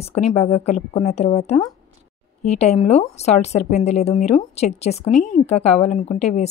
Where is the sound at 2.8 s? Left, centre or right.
Left.